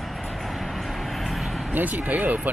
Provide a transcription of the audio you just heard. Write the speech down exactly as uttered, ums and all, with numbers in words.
Như anh chị thấy ở phần